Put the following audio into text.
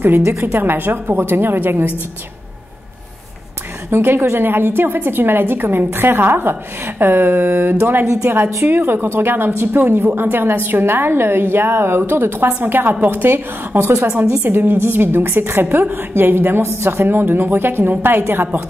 Que les deux critères majeurs pour retenir le diagnostic. Donc quelques généralités, en fait c'est une maladie quand même très rare. Dans la littérature, quand on regarde un petit peu au niveau international, il y a autour de 300 cas rapportés entre 70 et 2018, donc c'est très peu. Il y a évidemment certainement de nombreux cas qui n'ont pas été rapportés.